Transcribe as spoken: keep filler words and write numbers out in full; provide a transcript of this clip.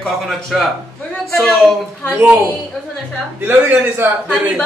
Coconut siya. So, Honey, ano na siya? Ilawi gani sa Honey.